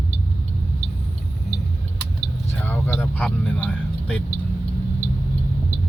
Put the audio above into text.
เช้าก็จะพันหน่อยๆติด